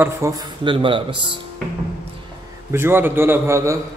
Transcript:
أرفف للملابس. بجوار الدولاب هذا.